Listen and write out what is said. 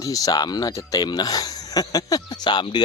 ที่ 3 น่าจะเต็มนะ 3 เดือน